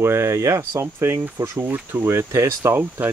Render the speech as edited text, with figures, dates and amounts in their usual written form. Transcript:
Yeah, something for sure to test out. I